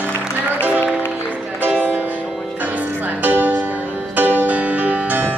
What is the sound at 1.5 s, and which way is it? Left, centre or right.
Music, right.